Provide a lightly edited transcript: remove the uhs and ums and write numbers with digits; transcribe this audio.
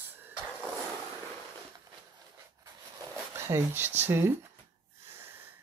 Page 2.